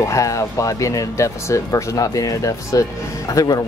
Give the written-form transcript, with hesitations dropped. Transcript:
Have by being in a deficit versus not being in a deficit. I think we're gonna